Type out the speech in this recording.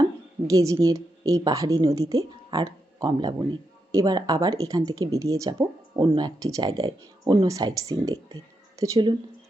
গেজিংয়ের এই পাহাড়ি নদীতে আর কমলাবনে। এবার আবার এখান থেকে বেরিয়ে যাব অন্য একটি জায়গায়, অন্য সাইট সিন দেখতে। তো চলুন।